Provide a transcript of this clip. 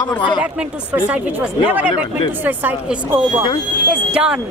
Abetment to suicide, which was never abetment to suicide, is over. It's done.